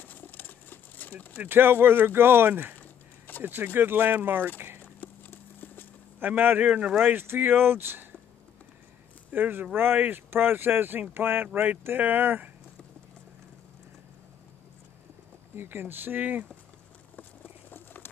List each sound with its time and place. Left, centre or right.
0.0 s a sound: left
1.4 s speech: right
5.0 s clip-clop: left
6.1 s speech: right
9.3 s speech: right
15.5 s speech: right
17.2 s patter: left